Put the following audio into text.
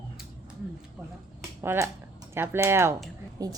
พอละ พอละ จับแล้ว มี